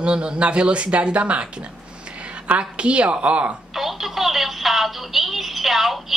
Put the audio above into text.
Na velocidade da máquina. Aqui, ó. Ponto condensado inicial.